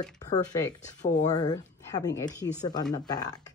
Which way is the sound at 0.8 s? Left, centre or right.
Left.